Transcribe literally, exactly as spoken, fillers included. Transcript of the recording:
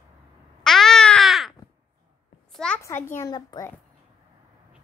Ah! Slaps Huggy on the butt.